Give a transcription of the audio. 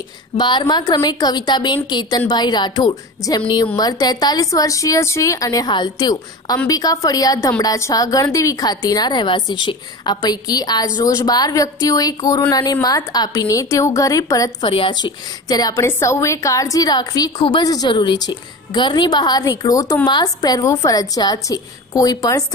12મા ક્રમે કવિતાબેન કેતનભાઈ રાઠોડ, જેમની ઉંમર 43 વર્ષીય છે અને હાલ તેઓ અંબિકા ફળિયા, ધમડાછા, ગણદેવી ખાતેના રહેવાસી છે. આ પૈકી આજ રોજ 12 વ્યક્તિઓએ કોરોનાને માત આપીને તેઓ ઘરે પરત ફર્યા છે. ત્યારે આપણે સૌએ કાળજી રાખવી ખૂબ જ જરૂરી છે. ઘરની બહાર નીકળો તો માસ્ક પહેરવું ફરજિયાત છે. કોઈ પણ